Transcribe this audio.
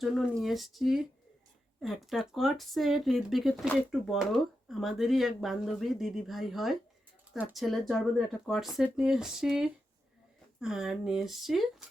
জন্য নিয়ে এসেছি একটা কট সেট, ঋত্বিকের থেকে একটু বড়, আমাদেরই এক বান্ধবী দিদি ভাই হয়, তার ছেলের জন্মদিন একটা কট সেট নিয়ে এসেছি। আর নিয়ে এসেছি।